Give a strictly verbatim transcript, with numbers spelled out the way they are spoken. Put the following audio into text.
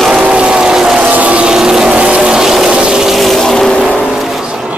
(no speech)